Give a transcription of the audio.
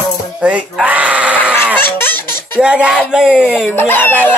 Hey. Ah! You got me!